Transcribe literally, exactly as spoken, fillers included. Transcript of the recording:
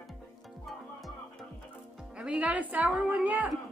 Have you got a sour one yet?